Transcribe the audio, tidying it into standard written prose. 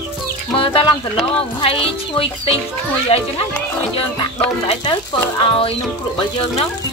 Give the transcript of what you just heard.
មើលទៅឡើងតំណងហើយឈ្ងុយខ្ទិះឈ្ងុយអីចឹងណាគឺយើងដាក់ដូងដាក់អីទៅធ្វើឲ្យនំគ្រក់របស់យើងហ្នឹង។